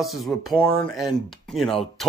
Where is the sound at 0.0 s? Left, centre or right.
Centre.